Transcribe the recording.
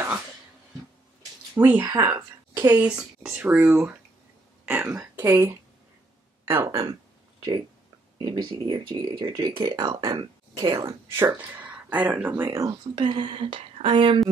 We have K's through M. K, L, M, J, A, B, C, D, F, G, H, I, J, K, L, M, K, L, M. Sure. I don't know my alphabet. I am